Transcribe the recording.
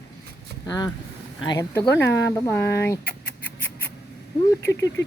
Ah, I have to go na. Bye-bye. Chu, chu, chu.